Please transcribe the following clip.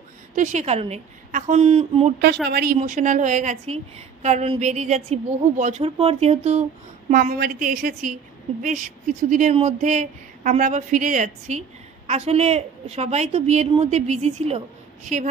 তো সে কারণে এখন মুডটা সবারই ইমোশনাল হয়ে গেছি, কারণ বেরিয়ে যাচ্ছি বহু বছর পর, যেহেতু মামা বাড়িতে এসেছি, বেশ কিছুদিনের মধ্যে আমরা আবার ফিরে যাচ্ছি। আসলে সবাই তো বিয়ের মধ্যে বিজি ছিল, সেভাবে।